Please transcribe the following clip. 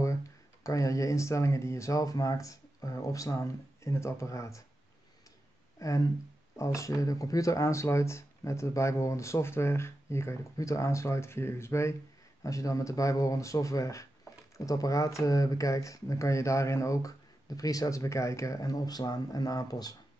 Kan je je instellingen die je zelf maakt opslaan in het apparaat. En als je de computer aansluit met de bijbehorende software, hier kan je de computer aansluiten via USB. Als je dan met de bijbehorende software het apparaat bekijkt, dan kan je daarin ook de presets bekijken en opslaan en aanpassen.